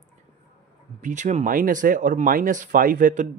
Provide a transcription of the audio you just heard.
बीच में माइनस है और -5 है, तो।